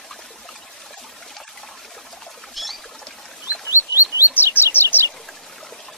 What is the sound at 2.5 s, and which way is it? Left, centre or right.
Rodents, centre.